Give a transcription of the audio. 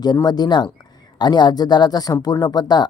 जन्मदिनांक आणि अर्जदाराचा संपूर्ण पत्ता.